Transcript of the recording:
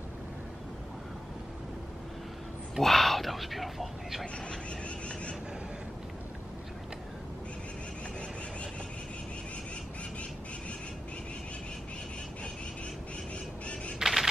Wow, that was beautiful. He's right there, he's right there. He's right there.